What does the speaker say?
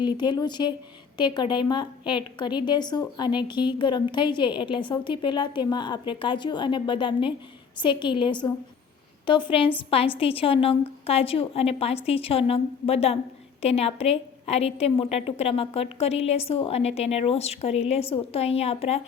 લીધેલું છે તે કઢાઈમાં એડ કરી દેશું અને ઘી ગરમ થઈ જાય એટલે સૌથી પહેલાં તેમાં આપણે કાજુ અને બદામને શેકી લેશું. તો ફ્રેન્ડ્સ, 5થી 6 નંગ કાજુ અને 5થી 6 નંગ બદામ તેને આપણે આ રીતે મોટા ટુકડામાં કટ કરી લેશું અને તેને રોસ્ટ કરી લેશું. તો અહીંયા આપણા